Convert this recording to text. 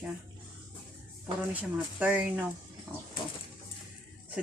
Siya. Puro ni siya mga terno. Opo. So,